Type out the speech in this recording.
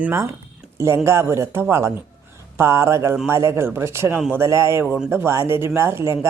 ലങ്കാപുരത്തെ വളഞ്ഞു. പാറകൾ, മലകൾ, വൃക്ഷങ്ങൾ മുതലായവ കൊണ്ട് വാനരന്മാർ.